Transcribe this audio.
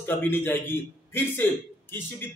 कभी नहीं जाएगी। फिर से किसी भी।